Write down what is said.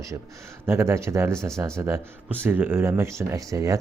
Nə qədər kədərli səslənsə də, bu sirri öyrənmək üçün əksəriyyət.